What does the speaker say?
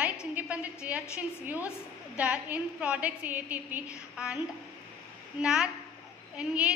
Light independent reactions use the end products ATP and NADH.